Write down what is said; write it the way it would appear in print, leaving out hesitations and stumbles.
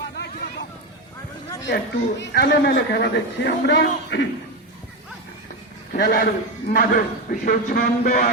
একটু এলোমেলো খেলা দেখছি আমরা। খেলার মাঝে সেই ছন্দ।